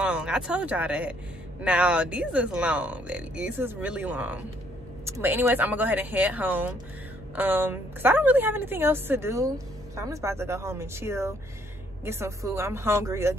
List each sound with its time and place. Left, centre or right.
0.0 s a woman's voice: centre